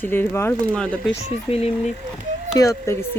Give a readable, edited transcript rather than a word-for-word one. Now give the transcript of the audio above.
Var. Bunlar da 500 milimlik. Fiyatları ise